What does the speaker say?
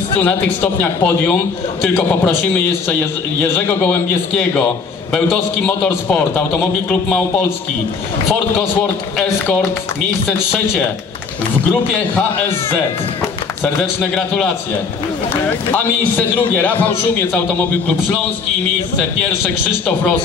Na tych stopniach podium, tylko poprosimy jeszcze Jerzego Gołębiewskiego, Bełtowski Motorsport, Automobil Klub Małopolski, Ford Cosworth Escort, miejsce trzecie w grupie HSZ. Serdeczne gratulacje. A miejsce drugie Rafał Szumiec, Automobil Klub Śląski i miejsce pierwsze Krzysztof Ros.